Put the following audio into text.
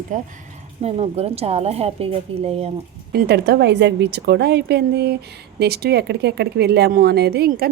ఇంకా మేము ముగ్గురం చాలా హ్యాపీగా ఫీల్ అయ్యాము. ఇంతటితో వైజాగ్ బీచ్ కూడా అయిపోయింది. నెక్స్ట్ ఎక్కడికి ఎక్కడికి వెళ్ళాము అనేది ఇంకా.